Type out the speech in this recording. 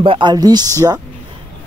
Alicia.